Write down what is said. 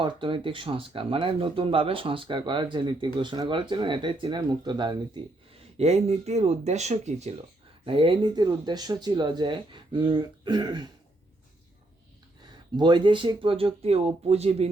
অর্থনৈতিক সংস্কার, মানে নতুনভাবে সংস্কার করার যে নীতি ঘোষণা করেছিলেন, এটাই চীনের মুক্তদ্বার নীতি। এই নীতির উদ্দেশ্য কী ছিল? না, এই নীতির উদ্দেশ্য ছিল যে বৈদেশিক প্রযুক্তি ও পুঁজি।